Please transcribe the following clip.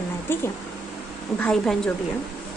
है, ठीक है, भाई बहन जो भी है।